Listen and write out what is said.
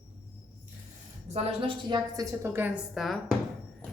W zależności jak chcecie to gęste.